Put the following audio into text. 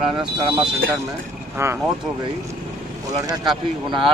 Banaras trauma centre में मौत हो गई। वो लड़का काफ़ी होनहार।